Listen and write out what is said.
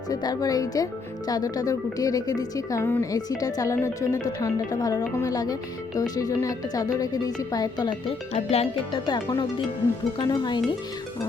তো তারপর এই যে চাদর টাদর গুটিয়ে রেখে দিচ্ছি, কারণ এসিটা চালানোর জন্য তো ঠান্ডাটা ভালো রকমের লাগে, তো সেই জন্য একটা চাদর রেখে দিয়েছি পায়ের তলাতে। আর ব্ল্যাঙ্কেটটা তো এখন অবধি ঢুকানো হয়নি।